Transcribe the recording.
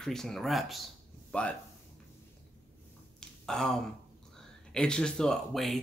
Increasing the reps, but it's just a way